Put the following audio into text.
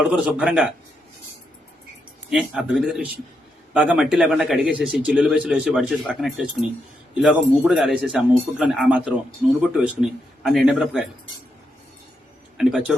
తోటకూర శుభ్రంగా అర్థమైంది కదా విషయం. బాగా మట్టి లేకుండా కడిగేసేసి చిల్లులు వేసులు వేసి వడిచేసి పక్కన పెట్టేసుకుని ఇలాగ మూకుడు కాలేసేసి ఆ మూకుట్లోని ఆ మాత్రం నూనె బొట్టు వేసుకుని అన్ని ఎండుమిరపకాయలు, అన్ని పచ్చి.